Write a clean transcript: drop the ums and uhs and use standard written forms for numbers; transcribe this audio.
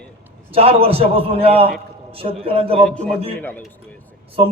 4 वर्षापासून या शेतकऱ्यांच्या बाबतीमध्ये.